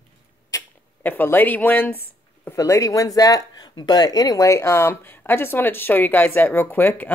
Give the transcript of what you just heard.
If a lady wins that. But anyway, I just wanted to show you guys that real quick.